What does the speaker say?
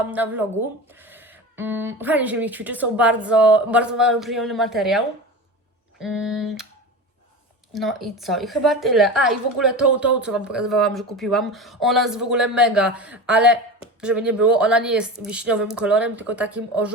Na vlogu. Fajnie się w nich ćwiczy, są bardzo, bardzo mają przyjemny materiał. No i co? I chyba tyle. A, i w ogóle tą, co Wam pokazywałam, że kupiłam, ona jest w ogóle mega, ale żeby nie było, ona nie jest wiśniowym kolorem, tylko takim.